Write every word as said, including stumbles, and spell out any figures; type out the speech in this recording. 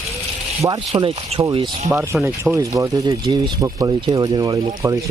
બારસો ને છવ્વીસ, બારસો ને છવ્વીસ ભાવ થયો છે. જે વીસ મગફળી છે, વજનવાળી મગફળી છે.